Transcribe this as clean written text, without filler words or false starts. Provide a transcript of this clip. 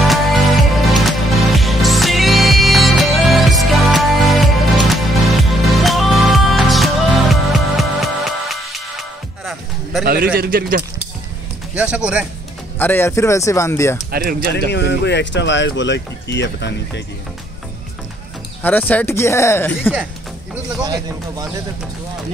अरे रुक जा, रुक जा, रुक जा। यार शक हो रहा है। अरे यार फिर वैसे बांध दिया। अरे रुक जा, रुक जा। नहीं, उन्होंने कोई एक्स्ट्रा वायर बोला कि की है, पता नहीं क्या की है। अरे सेट किया है। ठीक है, इनको लगाओगे? इनको बांधे थे कुछ हुआ।